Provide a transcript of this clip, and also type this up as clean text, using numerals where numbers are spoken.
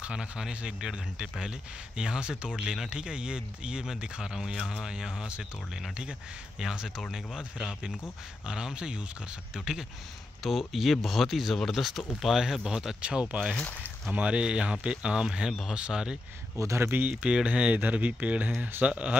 खाना खाने से 1-1.5 घंटे पहले यहाँ से तोड़ लेना, ठीक है। ये मैं दिखा रहा हूँ, यहाँ से तोड़ लेना, ठीक है। यहाँ से तोड़ने के बाद फिर आप इनको आराम से यूज़ कर सकते हो, ठीक है। तो ये बहुत ही ज़बरदस्त उपाय है, बहुत अच्छा उपाय है। हमारे यहाँ पे आम हैं बहुत सारे, उधर भी पेड़ हैं, इधर भी पेड़ हैं, हर।